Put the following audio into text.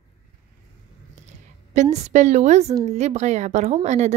بالنسبة للوزن اللي بغى يعبرهم، أنا.